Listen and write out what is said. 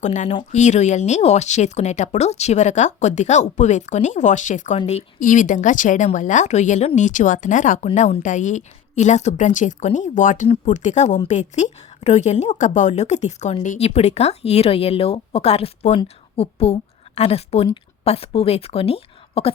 ఈ రొయ్యల్ని వాష్ చేసుకునేటప్పుడు చివరగా కొద్దిగా ఉప్పు వేసుకొని వాష్ చేసుకోండి. ఈ విధంగా చేయడం వల్ల రొయ్యలు నీచు వాసన రాకుండా ఉంటాయి. ఇలా శుభ్రం చేసుకొని వాటర్ని పూర్తిగా వంపేసి రొయ్యల్ని ఒక బౌల్లోకి తీసుకోండి. ఇప్పుడిక ఈ రొయ్యల్లో ఒక అర స్పూన్ ఉప్పు, అర స్పూన్ పసుపు వేసుకొని ఒక